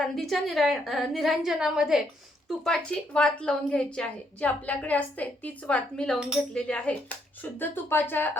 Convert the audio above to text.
चांदीच्या निरांजनामध्ये तुपाची वात लावून घ्यायची आहे. जी आपल्याकडे असते तीच वात मी लावून घेतलेली आहे. शुद्ध तुपाच्या.